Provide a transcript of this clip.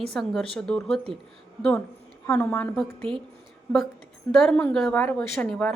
संघर्ष दूर होतील. 2. हनुमान भक्ती. दर मंगळवार व शनिवार.